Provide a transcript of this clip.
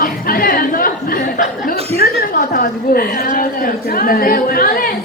달려야죠. 너무 길어지는 것 같아가지고. 네. 다음에.